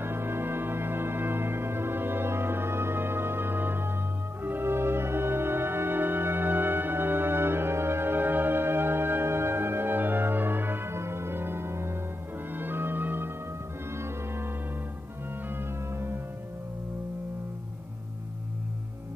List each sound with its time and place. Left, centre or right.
0.0 s music: right
13.9 s music: right
15.5 s music: right